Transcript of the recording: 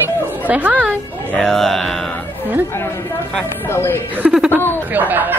Say hi. Hello. Yeah. I don't know. Hi. The lake. Feel bad.